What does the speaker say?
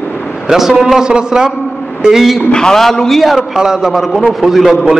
রাসূলুল্লাহ সাল্লাল্লাহু আলাইহি ওয়াসাল্লাম এই ফাড়া লুঙ্গি আর ফাড়া জামার কোনো ফজিলত বলে।